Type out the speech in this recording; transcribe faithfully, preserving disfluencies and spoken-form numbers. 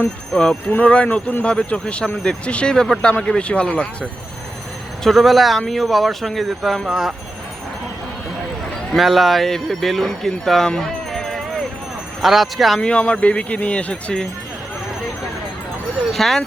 পুনরায় নতুনভাবে চোখের সামনে দেখছি, সেই ব্যাপারটা আমাকে বেশি ভালো লাগছে। ছোটোবেলায় আমিও বাবার সঙ্গে যেতাম মেলায়, বেলুন কিনতাম, আর আজকে আমিও আমার বেবিকে নিয়ে এসেছি। হ্যাঁ।